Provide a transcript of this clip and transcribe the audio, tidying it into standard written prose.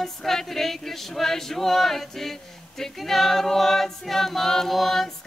Kad reik išvažiuoti, tik neruoc, nemalons.